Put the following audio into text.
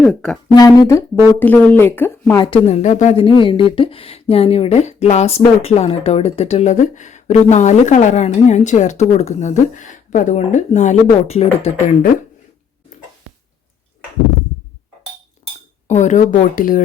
വെക്കാം. ഞാനിത് ബോട്ടിലുകളിലേക്ക് മാറ്റുന്നുണ്ട്. അപ്പോൾ അതിന് വേണ്ടിയിട്ട് ഞാനിവിടെ ഗ്ലാസ് ബോട്ടിലാണ് കേട്ടോ എടുത്തിട്ടുള്ളത്. ഒരു 4 കളറാണ് ഞാൻ ചേർത്ത് കൊടുക്കുന്നത്. അപ്പോൾ അതുകൊണ്ട് 4 ബോട്ടിൽ എടുത്തിട്ടുണ്ട്. ഓരോ ബോട്ടിലുകൾ.